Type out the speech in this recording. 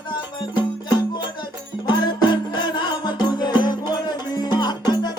नाम तुझ्या गोडली. मार्तंड नाम तुझे गोडली. मार्तंड.